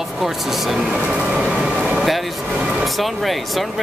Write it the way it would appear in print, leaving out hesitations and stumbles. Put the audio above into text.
Courses, and that is Sunray.